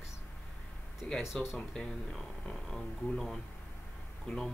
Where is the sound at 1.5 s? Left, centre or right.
Centre.